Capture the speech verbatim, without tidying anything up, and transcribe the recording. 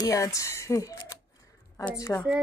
আছে। আচ্ছা।